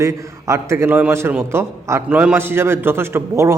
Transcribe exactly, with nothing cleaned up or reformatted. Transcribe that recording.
আট থেকে নয় মাসের মতো, আট নয় মাস হিসাবে যথেষ্ট বড়।